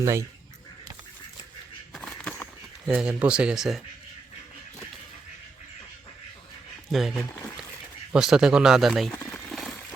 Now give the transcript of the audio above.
নাই, দেখেন পচে গেছে। দেখেন বস্তাতে কোনো আদা নাই।